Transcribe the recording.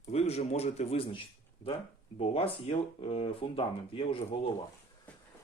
Ви вже можете визначити, да? Бо у вас є фундамент, є вже голова.